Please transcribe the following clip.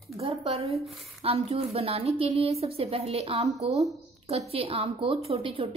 घर पर आमचूर बनाने के लिए सबसे पहले आम को, कच्चे आम को छोटे छोटे।